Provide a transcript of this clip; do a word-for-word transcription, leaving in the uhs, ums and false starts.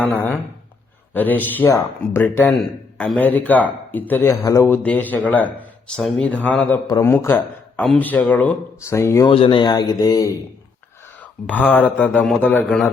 Russia, Britain, America ಇತರೆ ಹಲವು ದೇಶಗಳ ಸಂವಿಧಾನದ ಪ್ರಮುಖ ಅಂಶಗಳ ಸಂಯೋಜನೆಯಾಗಿದೆ. ಭಾರತದ ಮೊದಲ ಗಣರಾಜ್ಯ.